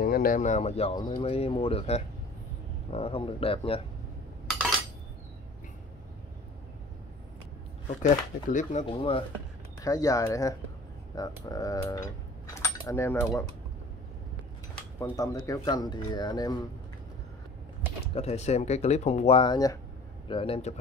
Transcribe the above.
Những anh em nào mà dọn mới mua được ha. Nó không được đẹp nha. Ok, cái clip nó cũng khá dài rồi ha. Đó, anh em nào quan tâm tới kéo cành thì anh em có thể xem cái clip hôm qua nha, rồi anh em chụp.